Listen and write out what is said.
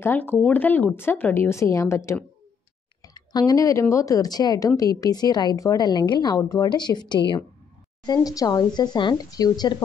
കൂടുതൽ goods produce ചെയ്യാൻ പറ്റും. അങ്ങനെ വരുമ്പോൾ തീർച്ചയായിട്ടും PPC rightward അല്ലെങ്കിൽ ഔട്ട്വേർഡ് ഷിഫ്റ്റ് ചെയ്യും. Present choices and future.